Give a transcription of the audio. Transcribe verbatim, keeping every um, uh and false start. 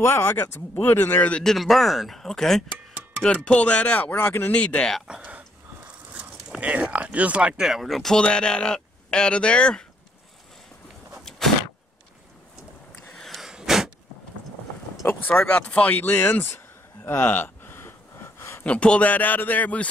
Wow, I got some wood in there that didn't burn. Okay, go ahead and pull that out. We're not gonna need that. Yeah, just like that. We're gonna pull that out, out of there. Oh, sorry about the foggy lens. Uh, I'm gonna pull that out of there, move